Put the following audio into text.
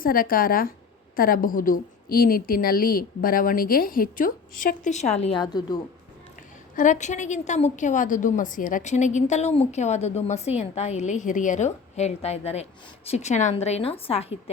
ಸರಕಾರ ತರಬಹುದು. ಈ ನಿಟ್ಟಿನಲ್ಲಿ ಬರವಣಿಗೆ ಹೆಚ್ಚು ಶಕ್ತಿಶಾಲಿಯಾದುದು. ರಕ್ಷಣೆಗಿಂತ ಮುಖ್ಯವಾದುದು ಮಸಿ, ರಕ್ಷಣೆಗಿಂತಲೂ ಮುಖ್ಯವಾದದ್ದು ಮಸಿ ಅಂತ ಇಲ್ಲಿ ಹಿರಿಯರು ಹೇಳ್ತಾ ಇದ್ದಾರೆ. ಶಿಕ್ಷಣ ಅಂದ್ರೇನು? ಸಾಹಿತ್ಯ.